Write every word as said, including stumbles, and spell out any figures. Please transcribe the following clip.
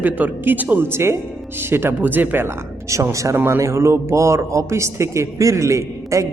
ভেতর কি চলছে সেটা বুঝে ফেলা। সংসার মানে হলো বর অফিস থেকে ফিরলে এক।